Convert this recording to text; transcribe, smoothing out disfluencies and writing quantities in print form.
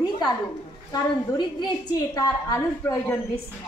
অধিক আলো, কারণ দরিদ্রের চেয়ে তার আলোর প্রয়োজন বেশি।